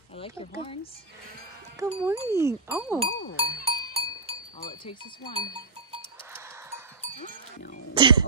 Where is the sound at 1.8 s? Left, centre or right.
Centre.